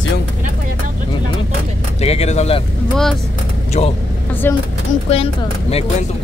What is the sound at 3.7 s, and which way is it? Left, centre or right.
Speech, left.